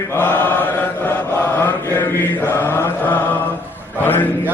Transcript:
Bharat Bhagya Vidhata.